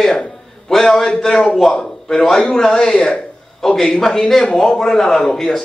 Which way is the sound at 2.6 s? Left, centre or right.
Centre.